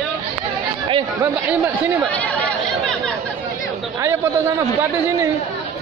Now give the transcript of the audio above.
Ayo, Mbak, ayo Mbak, sini Mbak. Ayo foto sama Bupati sini.